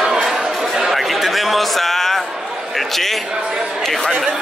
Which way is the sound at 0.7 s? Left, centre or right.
Centre.